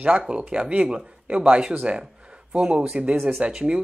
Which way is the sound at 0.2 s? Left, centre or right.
Centre.